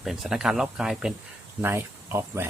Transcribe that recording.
เป็นสถานการณ์รอบกายเป็น Knight of Wands.